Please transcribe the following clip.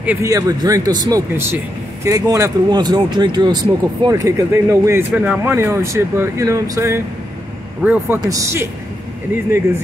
If he ever drank or smoked and shit. See, they going after the ones who don't drink, drug, smoke, or fornicate because they know we ain't spending our money on shit, but you know what I'm saying? Real fucking shit. And these niggas,